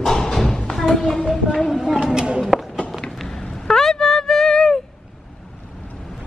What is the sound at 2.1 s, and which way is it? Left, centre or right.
Speech, right.